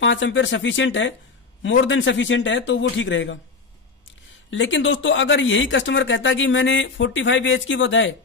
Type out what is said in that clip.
5 ampere sufficient है, more than sufficient है, तो वो ठीक रहेगा। लेकिन दोस्तों अगर यही कस्टमर कहता कि मैंने 45 AH की बजाय